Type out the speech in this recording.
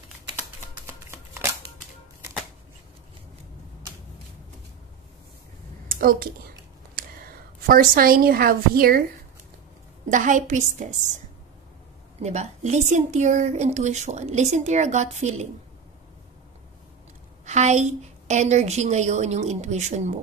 Okay. For sign, you have here the High Priestess. Diba? Listen to your intuition. Listen to your gut feeling. High energy ngayon yung intuition mo.